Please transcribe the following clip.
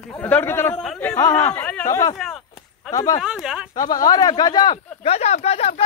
दौड़ के चलो। हाँ हाँ, शाबाश शाबाश शाबाश। अरे गजब गजब गजब।